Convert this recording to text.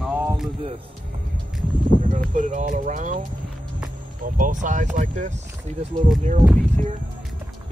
All of this. They're gonna put it all around on both sides like this. See this little narrow piece here?